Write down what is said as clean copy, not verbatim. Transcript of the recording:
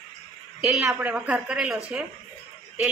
તેલને આપણે વઘાર કરેલો છે. તેલ.